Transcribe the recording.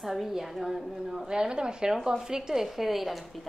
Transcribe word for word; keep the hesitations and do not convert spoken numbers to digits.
Sabía, no, no, no. Realmente me generó un conflicto y dejé de ir al hospital.